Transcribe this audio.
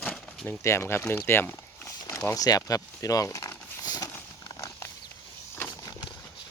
หนึ่งแต้มครับหนึ่งแต้ม ของแสบครับพี่น้อง